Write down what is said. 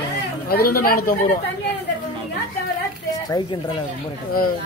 அது ரெண்டு 450 ரூபா. ஸ்ட்ரைக்குன்றல ரொம்ப ரேட்டு.